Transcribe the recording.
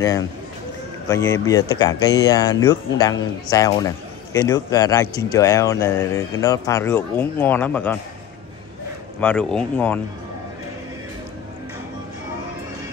Coi như bây giờ tất cả cái nước cũng đang sale nè, cái nước Rice Ginger Ale này nó pha rượu uống ngon lắm bà con, pha rượu uống ngon.